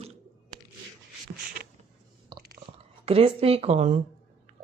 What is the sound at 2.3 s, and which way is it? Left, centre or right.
Chewing, centre.